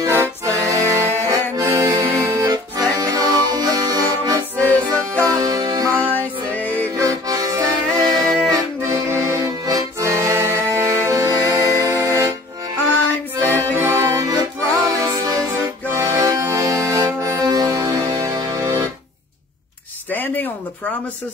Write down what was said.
Standing, standing on the promises of God, my Savior. Standing, standing, I'm standing on the promises of God. Standing on the promises.